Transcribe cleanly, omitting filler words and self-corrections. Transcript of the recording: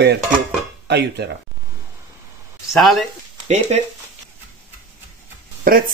Coperchio aiuterà. Sale, pepe, prezzemolo.